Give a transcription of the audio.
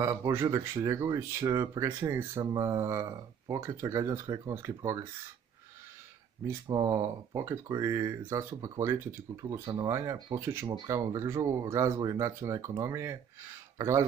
Božidar Šeljegović, predsednik sam pokreta Građansko-ekonomski progres. Mi smo pokret koji zastupa kvalitet i kulturu stanovanja, podstičemo pravnu državu, razvoj nacionalne ekonomije, razvoj